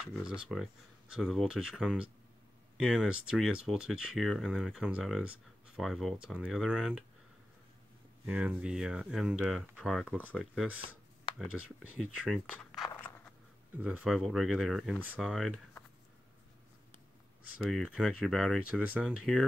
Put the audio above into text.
It goes this way. So the voltage comes in as 3S voltage here, and then it comes out as 5 volts on the other end. And the end product looks like this. I just heat shrinked the 5 volt regulator inside. So you connect your battery to this end here.